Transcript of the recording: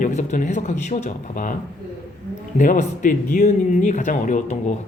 여기서부터는 해석하기 쉬워져. 봐봐. 내가 봤을 때 니은이 가장 어려웠던 것.